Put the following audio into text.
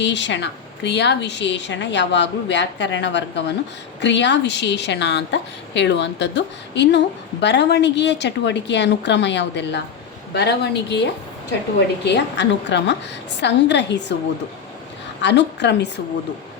ಕ್ರಿಯಾವಿಶೇಷಣ ಯಾವಾಗಲೂ ವ್ಯಾಕರಣ ವರ್ಗವನ್ನು ಕ್ರಿಯಾವಿಶೇಷಣ ಅಂತ ಹೇಳುವಂಥದ್ದು. ಇನ್ನು ಬರವಣಿಗೆಯ ಚಟುವಟಿಕೆಯ ಅನುಕ್ರಮ ಯಾವುದೆಲ್ಲ? ಬರವಣಿಗೆಯ ಚಟುವಟಿಕೆಯ ಅನುಕ್ರಮ: ಸಂಗ್ರಹಿಸುವುದು, ಅನುಕ್ರಮಿಸುವುದು.